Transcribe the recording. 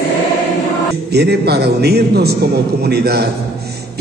Viene para unirnos como comunidad.